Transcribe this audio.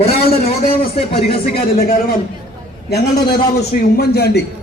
ഒരാളുടെ രോഗാവസ്ഥയെ പരിഹസിക്കാനില്ല. കാരണം ഞങ്ങളുടെ നേതാവ് ശ്രീ ഉമ്മൻചാണ്ടി.